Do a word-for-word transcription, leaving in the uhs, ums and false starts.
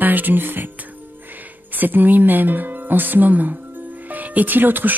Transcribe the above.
Page d'une fête. Cette nuit même, en ce moment, est-il autre